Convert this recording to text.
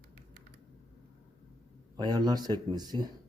Ayarlar sekmesi.